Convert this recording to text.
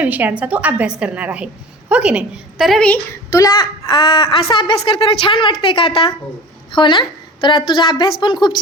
विषयांचा तो अभ्यास करणार आहे, हो की नाही? तर रवी, तुला असा अभ्यास करताना छान वाटतंय का आता? हो. हो ना? तर तुझा अभ्यास पण खूप.